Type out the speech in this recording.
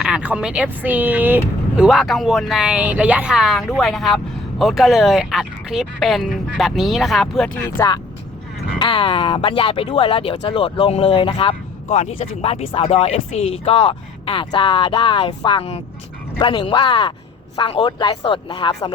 อ่านคอมเมนต์ FC หรือว่ากังวลในระยะทางด้วยนะครับ โอ๊ตก็เลยอัดคลิปเป็นแบบนี้นะครับ เพื่อที่จะ บรรยายไปด้วยแล้วเดี๋ยวจะโหลดลงเลยนะครับ ก่อนที่จะถึงบ้านพี่สาวดอย FC ก็อาจจะได้ฟัง ประหนึ่งว่าฟังโอ๊ตไลฟ์สดนะครับสำหรับ